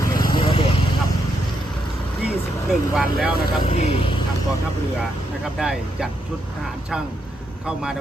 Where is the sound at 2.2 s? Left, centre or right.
Centre.